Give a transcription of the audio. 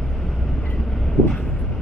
(no speech)